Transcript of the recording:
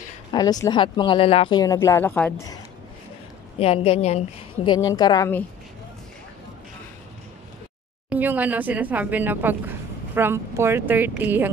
Halos lahat mga lalaki yung naglalakad. Yan, ganyan. Ganyan karami. Yung ano, sinasabi na pag from 4:30.